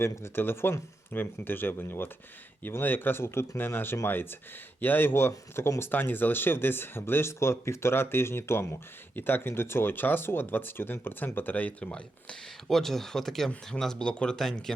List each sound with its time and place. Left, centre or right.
0.0 s speech: left
1.1 s speech: left
5.9 s speech: left
9.1 s speech: left
11.3 s speech: left
11.9 s speech: centre
12.6 s speech: centre